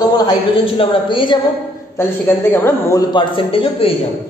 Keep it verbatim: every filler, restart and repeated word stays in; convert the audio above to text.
মোল hydrogen ছিল আমরা পেয়ে যাব, তাহলে সেখান থেকে আমরা মোল পার্সেন্টেজও পেয়ে যাব।